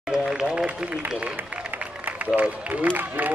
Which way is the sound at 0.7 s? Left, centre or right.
Right.